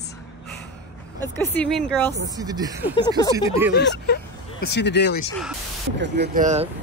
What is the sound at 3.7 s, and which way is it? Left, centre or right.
Speech, left.